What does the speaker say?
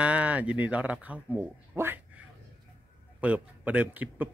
ยินดีต้อนรับเข้าหมู่ว้าย เปิดประเดิมคลิปปุ๊บ